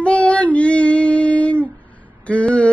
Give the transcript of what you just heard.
Morning. Good.